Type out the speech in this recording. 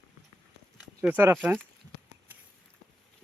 చూసారా ఫ్రెండ్స్?